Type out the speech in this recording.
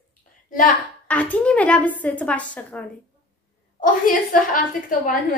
لا. اعطيني ملابس تبع الشغالة. Oh yes، رح أعطيك طبعا.